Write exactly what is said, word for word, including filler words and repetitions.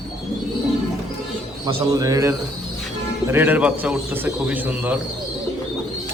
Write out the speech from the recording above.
মাশাআল্লাহ, রেডের রেডের বাচ্চা উঠতেছে, খুবই সুন্দর।